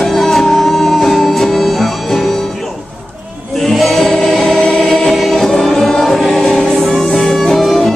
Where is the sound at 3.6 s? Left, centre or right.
Centre.